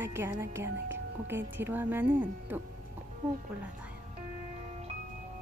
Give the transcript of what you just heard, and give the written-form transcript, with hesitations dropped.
할게, 안 할게, 안 할게. 고개 뒤로 하면은 또 호흡 곤란해요.